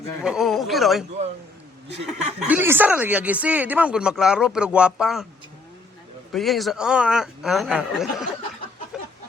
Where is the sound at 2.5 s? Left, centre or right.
Centre.